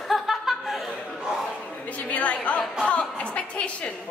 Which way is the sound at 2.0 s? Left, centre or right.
Left.